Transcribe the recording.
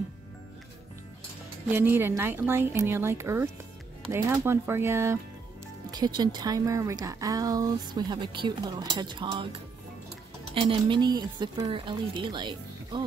You need a night light and you like Earth? They have one for you. Kitchen timer, we got owls, we have a cute little hedgehog, and a mini zipper LED light. Oh,